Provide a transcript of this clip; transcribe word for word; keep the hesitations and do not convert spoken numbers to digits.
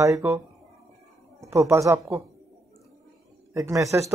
भाई को, पोपा साहब को एक मैसेज।